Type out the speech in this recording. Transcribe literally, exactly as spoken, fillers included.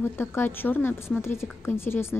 Вот такая черная, посмотрите, как интересно.